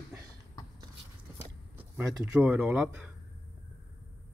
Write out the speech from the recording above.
I had to draw it all up.